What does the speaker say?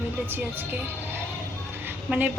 ফেলেছি আজকে, মানে।